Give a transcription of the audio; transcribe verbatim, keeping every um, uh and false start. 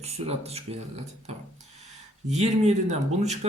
Küsuratlı çıkıyor zaten. Tamam. yirmi yediden bunu çıkar.